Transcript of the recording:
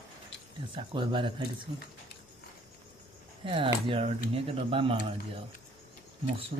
এতিয়া আকৌ এবাৰ দেখাই দিছোঁ। সেয়া আজি আৰু ধুনীয়াকৈ দবাম আৰু আজি আৰু মচুৰ।